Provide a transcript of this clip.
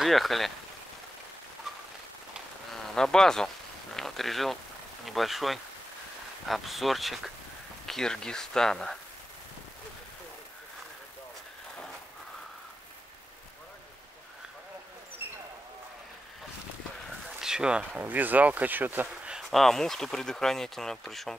Приехали на базу. Вот решил небольшой обзорчик Киргизстана. Чё, вязалка что-то. А, муфту предохранительную, причем.